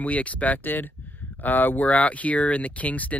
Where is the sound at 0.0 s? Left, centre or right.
Left.